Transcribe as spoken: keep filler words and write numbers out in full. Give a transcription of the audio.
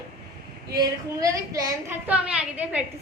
এরকম যদি প্ল্যান থাকতো আমি আগে দিয়ে প্র্যাকটিস।